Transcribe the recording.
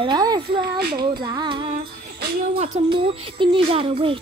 And you want some more, then you gotta wait.